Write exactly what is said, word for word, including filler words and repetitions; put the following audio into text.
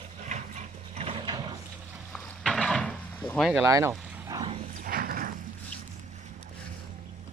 หอยกับไรเนาะ